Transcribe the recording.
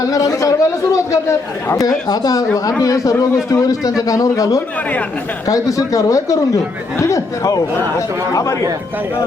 घालणार आणि कारवाईला सुरुवात करणार. ते आता आम्ही हे सर्व गोष्टी वरिष्ठांच्या कानावर घालून कायदेशीर कारवाई करून घेऊ. ठीक आहे. हो, आभारी आहे.